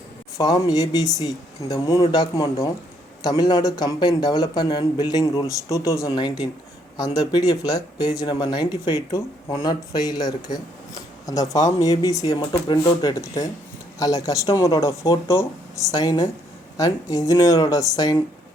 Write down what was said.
Form ABC இந்த மூணு டாக்குமெண்ட்டும் Tamil Nadu Combined Development and Building Rules 2019 அந்த பிடிஎஃப்பில் page number 95 to 105ல இருக்குது. அந்த ஃபார்ம் ஏபிசியை மட்டும் பிரிண்ட் அவுட் எடுத்துகிட்டு அதில் கஸ்டமரோட photo, sign and இன்ஜினியரோட sign.